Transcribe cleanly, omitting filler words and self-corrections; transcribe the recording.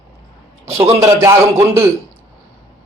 சுதந்திர தியாகம் கொண்டு.